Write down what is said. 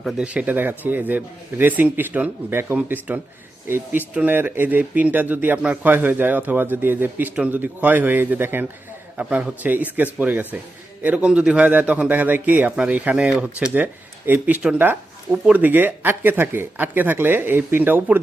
আপনাদের সেটা দেখাচ্ছি। এই যে racing piston, vacuum piston, এই পিস্টনের এই যে পিনটা যদি আপনার ক্ষয় হয়ে যায়, অথবা যদি এই যে পিস্টন যদি ক্ষয় হয়ে, এই যে দেখেন আপনার হচ্ছে স্কেচ পড়ে গেছে, এরকম যদি হয়ে যায়, তখন দেখা যায় কি আপনার এখানে হচ্ছে যে এই পিস্টনটা উপর দিকে আটকে থাকে, আটকে থাকলে এই পিনটা উপর।